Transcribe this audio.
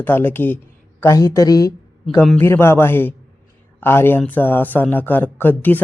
आलं की काहीतरी गंभीर बाब आहे. आर्यनचा असा नकार कधीच.